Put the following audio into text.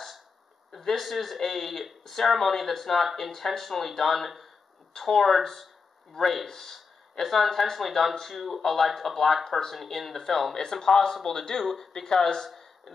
This is a ceremony that's not intentionally done towards race. It's not intentionally done to elect a black person in the film. It's impossible to do because